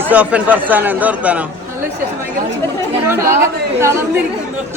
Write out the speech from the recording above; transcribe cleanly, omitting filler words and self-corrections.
സോഫൻ ഫർസാന, എന്താ വർത്താനോ? നല്ല വിശേഷം. ഭയങ്കര ചൂടാണ്, തളർന്നിരിക്കുന്നു.